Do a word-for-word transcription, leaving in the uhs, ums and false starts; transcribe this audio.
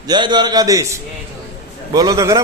જય દ્વારકાધીશ. બોલો તો ખરા.